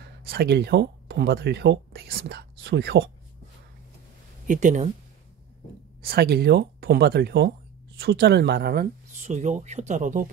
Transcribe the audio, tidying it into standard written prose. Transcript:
사귈 효, 본받을 효 되겠습니다. 수효. 이때는 사귈 효, 본받을 효, 숫자를 말하는 수요 효자로도.